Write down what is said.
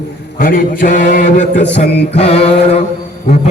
Aniccā vata saṅkhārā.